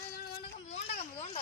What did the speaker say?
തോണ്ട കമ്പ് തോണ്ട.